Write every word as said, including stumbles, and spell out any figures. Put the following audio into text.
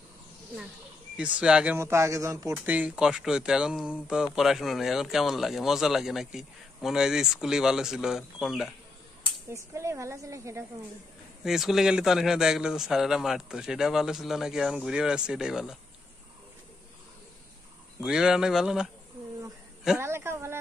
না। কিছু আগের মতো, আগে যখন পড়তেই কষ্ট হইতো, এখন তো পড়াশোনা নেই, এখন কেমন লাগে? মজা লাগে নাকি মনে হয় যে স্কুলেই ভালো ছিল? কোনটা? স্কুলে ভালো ছিল সেরকম। স্কুলে গেলে তো অনেক সময় দেখা গেলো তো স্যারেরা মারতো, সেটা ভালো ছিল নাকি এখন ঘুরে বেড়াচ্ছে সেটাই ভালো? ঘুরে বেড়ানোই ভালো না? পড়ালেখা ভালো।